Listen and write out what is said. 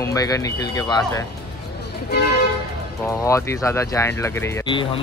मुंबई का निखिल के पास है, बहुत ही ज़्यादा जायंट लग रही है। हम।